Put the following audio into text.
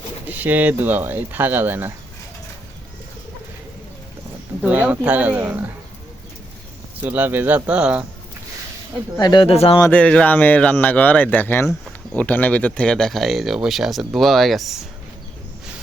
সে ধোয়া, এই থাকা যায় না, ধোয়া থাকা যাবে না, চুলা ভেজা তো। এটা হচ্ছে আমাদের গ্রামের রান্নাঘর। এই দেখেন উঠানের ভিতর থেকে দেখায়, এই যে বসে আছে, ধোয়া হয়ে গেছে।